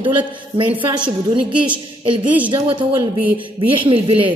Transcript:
دولت ما ينفعش بدون الجيش. الجيش دوت هو اللي بيحمي البلاد.